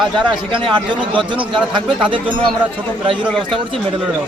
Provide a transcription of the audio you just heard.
যারা সেখানে 8 জন হোক 10 জন হোক যারা থাকবে তাদের জন্য আমরা ছোট প্রাইজেরও ব্যবস্থা করছি, মেডেলের ব্যবস্থা।